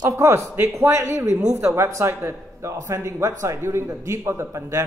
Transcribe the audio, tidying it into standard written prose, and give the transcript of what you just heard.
Of course, they quietly removed the website, the offending website during the deep of the pandemic.